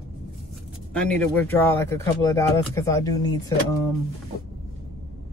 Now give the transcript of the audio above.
I need to withdraw like a couple of dollars because I do need to.